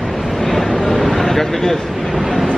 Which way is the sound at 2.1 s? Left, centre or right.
Centre.